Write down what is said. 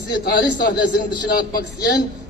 Tarih sahnesinin dışına atmak isteyen.